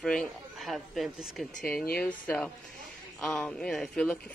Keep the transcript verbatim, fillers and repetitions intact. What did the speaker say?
Have been discontinued. So, um, you know, if you're looking